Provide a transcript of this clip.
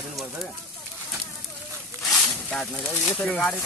दिनुपर्छ क्या। काट्न यसरी काटे।